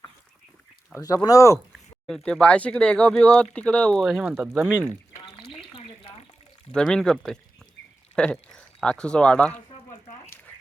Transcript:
अक्षय आपण हो. ते बायशीकडे एगाव बिगाव तिकडं हे म्हणतात जमीन जमीन करतोय. अक्षूचा वाडा.